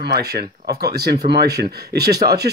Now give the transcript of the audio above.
I've got this information. It's just that I just